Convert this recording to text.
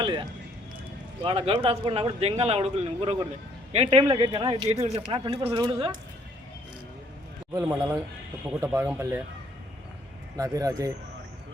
వాళ్ళ government hospital కూడా దెంగల ఉడుకులు ఊరొకరు ఏం టైంలో కట్టినారా? ఎటు 24 ఉండదు. మండలం ఉప్పుగుట్ట భాగంపల్లె. నా పేరు అజయ్.